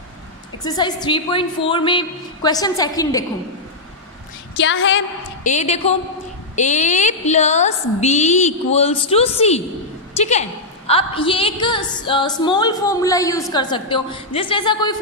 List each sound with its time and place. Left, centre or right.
0.7 s a woman's voice: centre
4.6 s a woman's voice: left
5.4 s a woman's voice: centre